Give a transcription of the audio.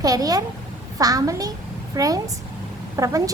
Career, family, friends, ప్రపంచ.